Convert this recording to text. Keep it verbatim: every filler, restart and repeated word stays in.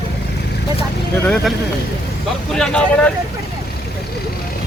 தற்குறி Annamalai.